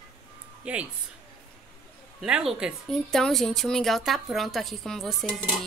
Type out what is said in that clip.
E é isso. Né, Lucas? Então, gente, o mingau tá pronto aqui, como vocês viram.